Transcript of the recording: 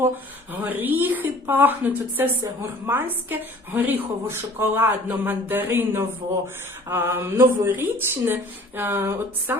Горіхи пахнуть, оце все гурманське, горіхово-шоколадно, мандариново, новорічне. От.